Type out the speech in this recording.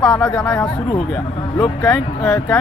आना जाना यहाँ शुरू हो गया। लोग कैंप।